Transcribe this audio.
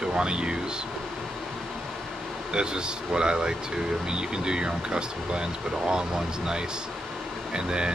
You'll want to use. That's just what I like to. I mean, you can do your own custom blends, but all-in-one's nice. And then